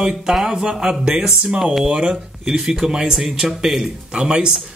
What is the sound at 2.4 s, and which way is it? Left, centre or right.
Speech, centre.